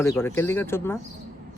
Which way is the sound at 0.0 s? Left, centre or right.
Centre.